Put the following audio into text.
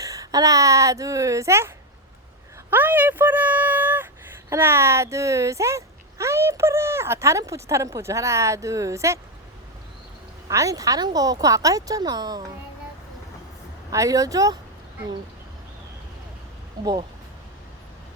하나, 둘, 셋. 아, 예뻐라. 하나, 둘, 셋. 아, 예뻐라. 아, 다른 포즈, 다른 포즈. 하나, 둘, 셋. 아니, 다른 거. 그거 아까 했잖아. 알려줘? 응. 뭐?